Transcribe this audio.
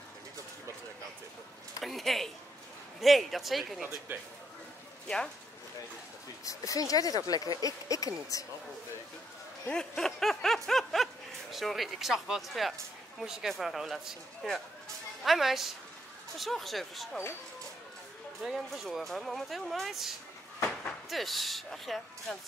Ik denk niet dat iemand trek aan tippen. Nee. Nee, dat zeker niet. Dat ik denk. Ja? Vind jij dit ook lekker? Ik niet. Sorry, ik zag wat. Ja. Moest ik even aan Ro laten zien. Ja. Hi meis. Bezorgservice. Oh. Wil je hem bezorgen? Momenteel meis. Dus, ach ja, we gaan het.